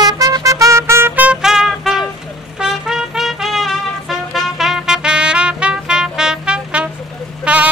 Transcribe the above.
(no speech)